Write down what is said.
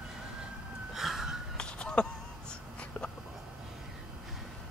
Let's go.